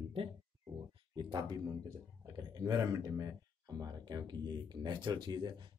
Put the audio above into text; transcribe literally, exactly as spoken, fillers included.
वो ये तब भी मुमकिन है अगर एनवायरनमेंट में हमारा, क्योंकि ये एक नेचुरल चीज़ है।